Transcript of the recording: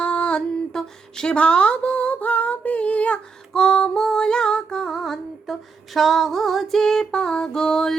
সে ভাব ভাবিয়া কমলাকান্ত সহজে পাগল।